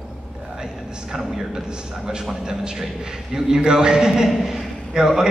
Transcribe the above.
This is kind of weird, but I just want to demonstrate. You go, okay.